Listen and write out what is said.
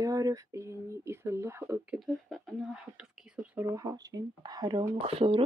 يعرف يصلحه أو كدا فا أنا هحطو فى كيسه بصراحة عشان حرام وخسارة.